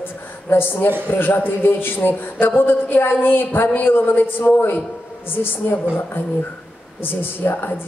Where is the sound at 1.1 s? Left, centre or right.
Left.